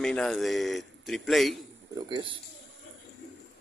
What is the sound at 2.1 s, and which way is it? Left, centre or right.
Speech, right.